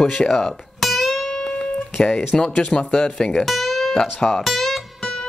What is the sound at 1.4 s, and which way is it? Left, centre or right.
Music, centre.